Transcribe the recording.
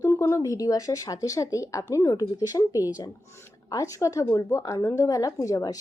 নতুন কোনো ভিডিও আসার সাথে সাথেই আপনি নোটিফিকেশান পেয়ে যান। আজ কথা বলবো আনন্দমেলা পূজাবার্ষিকী।